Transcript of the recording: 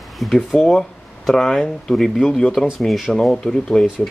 Before trying to rebuild your transmission or to replace your